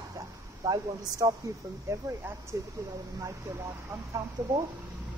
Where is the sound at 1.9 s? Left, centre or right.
Right.